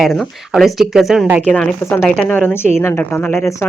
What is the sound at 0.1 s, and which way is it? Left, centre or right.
Speech, centre.